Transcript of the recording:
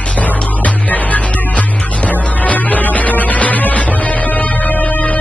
(no speech)